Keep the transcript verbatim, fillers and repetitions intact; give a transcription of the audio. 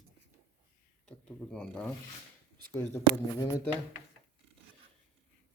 Tak to wygląda. Wszystko jest dokładnie wymyte.